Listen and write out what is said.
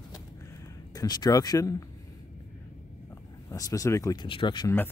Construction, specifically construction method.